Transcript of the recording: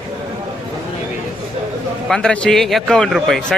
1551 रुपये.